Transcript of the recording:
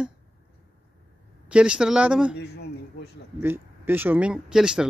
Kelishtiriladimi? 5-10 ming qo'shiladi. 5-10 ming kelishtiriladi.